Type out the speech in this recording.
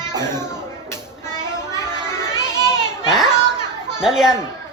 ฮะ นักเรียน